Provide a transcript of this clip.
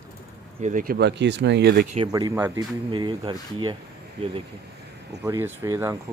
ये देखिए बाकी इसमें ये देखिए बड़ी मादी भी मेरे घर की है। ये देखिए ऊपर ये सफ़ेद आंखों।